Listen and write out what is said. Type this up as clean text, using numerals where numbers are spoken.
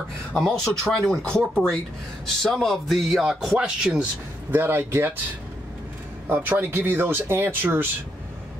I'm also trying to incorporate some of the questions that I get. I'm trying to give you those answers.